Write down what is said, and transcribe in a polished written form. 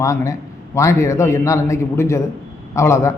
வாங்கினேன். வாங்கிட்டு ஏதோ என்னால் இன்றைக்கி முடிஞ்சது, அவ்வளோதான்.